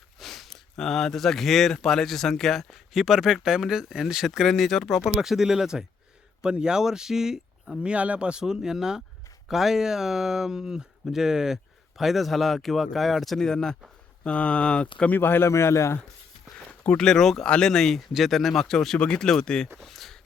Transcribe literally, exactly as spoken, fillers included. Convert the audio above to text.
अं, त्याचा घेर, पाल्याची संख्या ही परफेक्ट आहे. म्हणजे यांनी शेतकऱ्यांनी याच्यावर प्रॉपर लक्ष दिलेलंच आहे. पण यावर्षी मी आल्यापासून यांना काय अं, म्हणजे फायदा झाला किंवा काय अडचणी त्यांना अं, कमी पाहायला मिळाल्या, कुठले रोग आले नाही जे त्यांना मागच्या वर्षी बघितले होते.